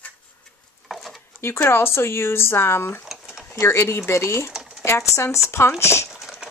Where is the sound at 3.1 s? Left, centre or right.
Centre.